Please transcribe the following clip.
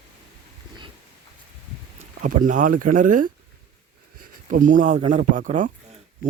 அப்போ 4 கிணறு, இப்போ 3வது கிணறு பார்க்குறோம்.